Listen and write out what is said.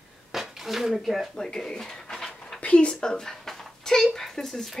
I'm gonna get like a piece of tape. This is